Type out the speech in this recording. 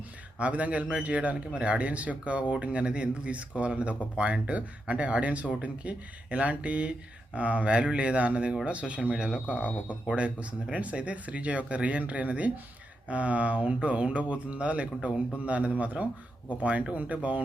ఆ విధంగా ఎలిమినేట్ చేయడానికి మరి ఆడియన్స్ యొక్క ఓటింగ్ అనేది ఎందుకు తీసుకోవాలనేది ఒక పాయింట్. అంటే ఆడియన్స్ ఓటింగ్కి ఎలాంటి వాల్యూ లేదా అన్నది కూడా సోషల్ మీడియాలో ఒక కూడా ఎక్కువ వస్తుంది ఫ్రెండ్స్. అయితే శ్రీజ యొక్క రీఎంట్రీ అనేది ఉండబోతుందా లేకుంటే ఉంటుందా అనేది మాత్రం ఒక పాయింట్. ఉంటే బాగుంటుంది.